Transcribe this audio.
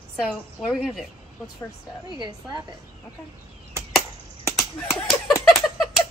So what are we gonna do? What's first step? Well, you gotta slap it. Okay.